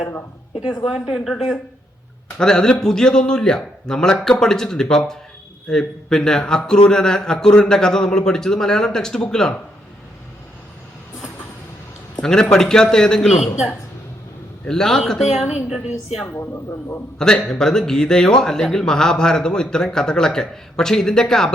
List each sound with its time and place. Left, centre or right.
0.9 s speech: centre
2.4 s speech: centre
12.2 s speech: centre
13.3 s speech: centre
14.7 s speech: centre
16.2 s a man's voice: left
17.2 s speech: centre